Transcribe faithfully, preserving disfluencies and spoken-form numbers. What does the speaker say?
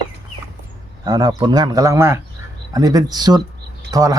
เอานะครับผลงานกำลังมา อันนี้เป็นชุดถอดร